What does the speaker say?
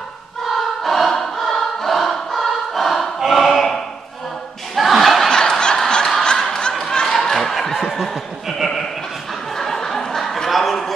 If I would